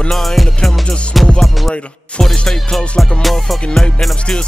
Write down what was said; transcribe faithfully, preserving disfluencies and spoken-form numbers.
But nah, I ain't a pimp, I'm just a smooth operator. forty stay close like a motherfucking neighbor. And I'm still.